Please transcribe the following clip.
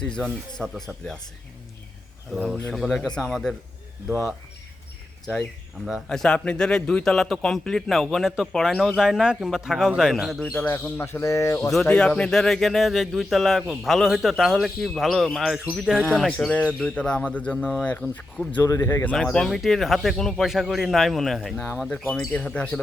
জন ছাত্রছাত্রী আছে। তো সকলের কাছে আমাদের দোয়া চাই আমরা। আচ্ছা, আপনাদের এই দুইতলা তো কমপ্লিট না, ওখানে তো পড়ানোও যায় না কিংবা থাকাও যায় না। ওখানে দুইতলা এখন আসলে যদি আপনাদের এখানে যে দুইতলা ভালো হতো তাহলে কি ভালো সুবিধা হতো নাকি? আসলে দুইতলা আমাদের জন্য এখন খুব জরুরি হয়ে গেছে। মানে কমিটির হাতে কোনো পয়সা কড়ি নাই মনে হয়। না, আমাদের কমিটির হাতে আসলে।